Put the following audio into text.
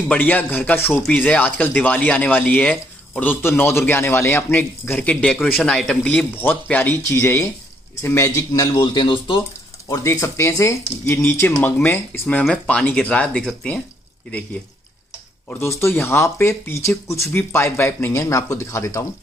बढ़िया घर का शोपीस है। आजकल दिवाली आने वाली है और दोस्तों नौ दुर्गे आने वाले हैं। अपने घर के डेकोरेशन आइटम के लिए बहुत प्यारी चीज है ये, इसे मैजिक नल बोलते हैं दोस्तों। और देख सकते हैं इसे, ये नीचे मग में इसमें हमें पानी गिर रहा है, आप देख सकते हैं, ये देखिए। और दोस्तों यहाँ पे पीछे कुछ भी पाइप वाइप नहीं है, मैं आपको दिखा देता हूँ।